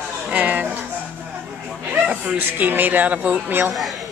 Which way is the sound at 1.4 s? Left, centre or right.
Centre.